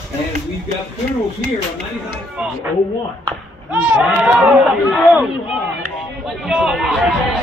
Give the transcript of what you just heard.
And we've got funerals here on 99 0-1.